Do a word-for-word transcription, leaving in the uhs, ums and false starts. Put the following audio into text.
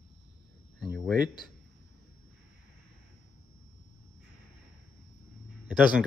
And you wait. It doesn't